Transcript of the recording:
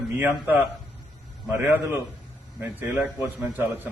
మీ అంత మర్యాదలు మేము చేయలేకపోవచ్చు, మేము చాలా చిన్న.